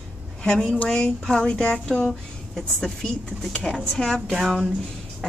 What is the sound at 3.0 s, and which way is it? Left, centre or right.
A woman's voice, centre.